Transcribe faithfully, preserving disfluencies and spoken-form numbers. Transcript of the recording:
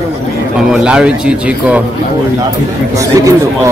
I'm Larry G. Jacob speaking to.